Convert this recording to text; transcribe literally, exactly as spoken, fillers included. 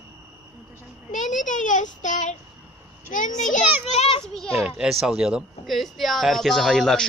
Beni de göster. Beni de göster. Evet, el sallayalım. Cristiano Herkese hayırlı akşamlar.